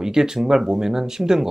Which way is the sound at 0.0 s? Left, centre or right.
Centre.